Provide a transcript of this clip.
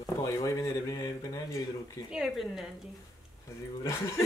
Poi vuoi vedere prima i pennelli o i trucchi? Prima i pennelli. Sei sicura?